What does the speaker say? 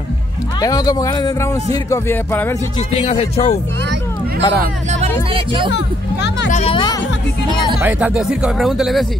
Tengo como ganas de entrar a un circo, fíjate, para ver si Chistín hace show. Para. Ahí está el de circo, pregúntele, Bessie.